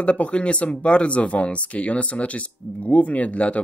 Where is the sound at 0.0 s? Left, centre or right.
Left.